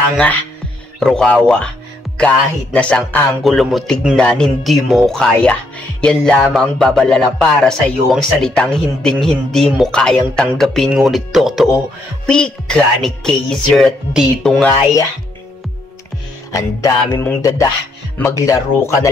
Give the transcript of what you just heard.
Nga, Rukawa, kahit nasang anggulo mo tignan, hindi mo kaya. Yan lamang ang babala na para sa iyo ang salitang hinding-hindi mo kayang tanggapin ngunit totoo. Wika ni Kaiser at dito nga ay, ang dami mong dada, maglaro ka na.